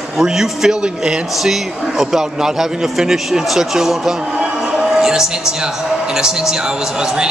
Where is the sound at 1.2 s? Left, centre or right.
Centre.